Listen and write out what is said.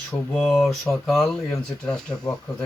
শুভ সকাল ইউএনসি ট্রাস্টের পক্ষ থেকে।